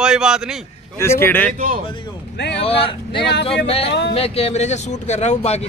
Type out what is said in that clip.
कोई बात नहीं, इस कीड़े। नहीं, और देखो, मैं कैमरे से शूट कर रहा हूँ, बाकी।